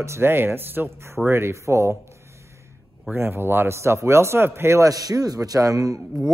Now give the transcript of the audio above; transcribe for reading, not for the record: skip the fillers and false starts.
Today, and it's still pretty full. We're gonna have a lot of stuff. We also have Payless shoes, which I'm